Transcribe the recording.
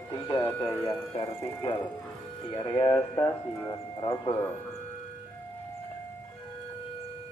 Tidak ada yang tertinggal di area stasiun Ngrobo.